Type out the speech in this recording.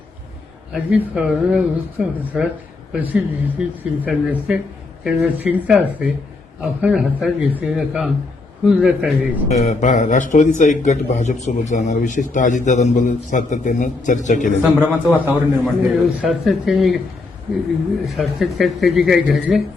अजित पवारांना वृत्तपत्रात प्रसिद्धीची चिंता नसते, त्यांना चिंता असते आपण हातात घेतलेलं काम पूर्ण करण्याची. राष्ट्रवादीचा एक गट भाजपसोबत जाणार, विशेषतः अजितदादांबरोबर सातत्यानं चर्चा केली. संभ्रमाचं वातावरण निर्माण केलं. सातत्यात कधी काही घडले?